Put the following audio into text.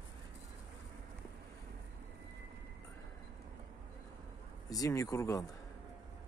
Зимний курган.